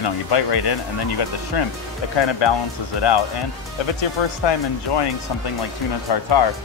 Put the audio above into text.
You bite right in and then you got the shrimp that kind of balances it out. And if it's your first time enjoying something like tuna tartare,